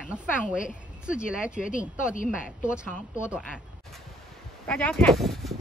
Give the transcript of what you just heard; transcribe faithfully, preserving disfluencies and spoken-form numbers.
的范围，自己来决定到底买多长多短。大家看。